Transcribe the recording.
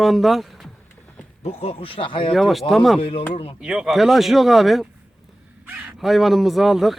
Anda. Bu kokuşla hayat yok. Yavaş, tamam. Böyle olur mu? Yok abi. Telaş yok abi. Hayvanımızı aldık.